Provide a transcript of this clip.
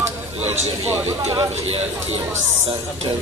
L'Algérie avec Galadriel et en 5.